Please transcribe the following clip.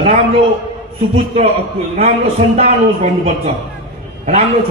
राम्रो सुपुत्र, राम्रो सन्तान होस् भन्नुपर्छ, राम्रो।